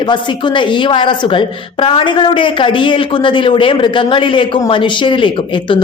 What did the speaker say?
വസിക്കുന്ന ഈ വൈറസുകൾ പ്രാണികളുടെ കടിയേൽക്കുന്നതിലൂടെ മൃഗങ്ങളിലേക്കും മനുഷ്യരിലേക്കും എത്തുന്നു.